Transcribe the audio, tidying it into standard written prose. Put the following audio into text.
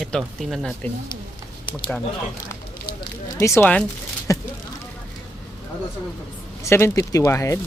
Ito, tingnan natin. Magkano to? This one? 750 wahed.